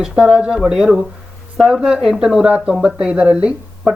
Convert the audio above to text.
ಕೃಷ್ಣರಾಜ ಒಡೆಯರು 1895ರಲ್ಲಿ.